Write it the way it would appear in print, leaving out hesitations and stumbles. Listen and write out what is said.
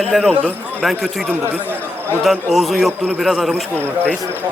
Oldu. Ben kötüydüm bugün. Buradan Oğuz'un yokluğunu biraz aramış bulunmaktayız.